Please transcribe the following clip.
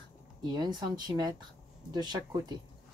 et 1 cm de chaque côté.